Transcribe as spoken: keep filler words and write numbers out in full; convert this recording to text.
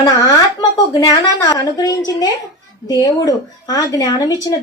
మన ఆత్మకు జ్ఞానాన్ని అనుగ్రహించిందే దేవుడు. ఆ జ్ఞానం ఇచ్చిన.